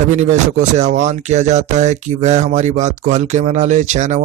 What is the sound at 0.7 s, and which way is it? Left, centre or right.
Speech, right.